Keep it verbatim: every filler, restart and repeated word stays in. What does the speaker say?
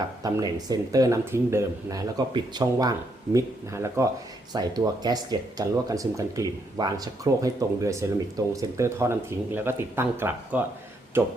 กับตำแหน่ง center น้ำทิ้งเดิมนะแล้วก็ปิดช่องว่างมิดนะฮะแล้วก็ใส่ตัว gasket กันรั่วกันซึมกันกลิ่น วางชักโครกให้ตรงเดือยเซรามิกตรง center ท่อน้ำทิ้ง แล้วก็ติดตั้งกลับก็จบ